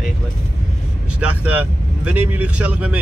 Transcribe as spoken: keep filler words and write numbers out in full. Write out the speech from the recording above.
Eigenlijk. Dus ik dacht, uh, we nemen jullie gezellig weer mee.